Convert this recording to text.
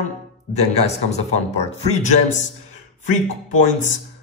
Then guys comes the fun part. Free gems, free points.